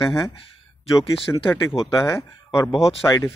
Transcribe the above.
हैं, जो कि सिंथेटिक होता है और बहुत साइड।